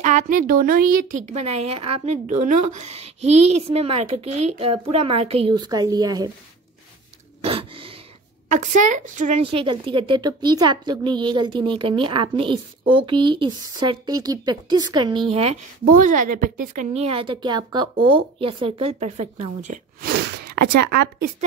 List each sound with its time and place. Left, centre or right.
0.0 s a woman's voice: right
7.4 s a sound: right
8.5 s a woman's voice: right